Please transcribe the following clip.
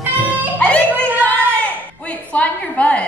I think we got it! Wait, flatten your butt.